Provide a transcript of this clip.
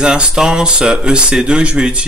Instances EC2 que je vais utiliser.